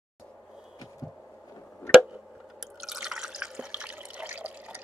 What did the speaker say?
(no speech)